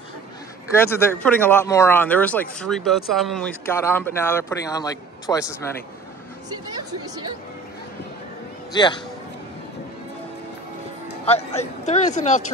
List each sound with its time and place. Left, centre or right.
0.7 s speech: centre
6.5 s a woman's voice: centre
8.7 s speech: centre
11.2 s speech: left